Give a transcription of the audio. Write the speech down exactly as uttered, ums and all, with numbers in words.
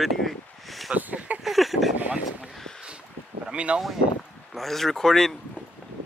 Ready, güey. Pues, me lo mandas, güey. Pero a mí no, güey. No, it's recording.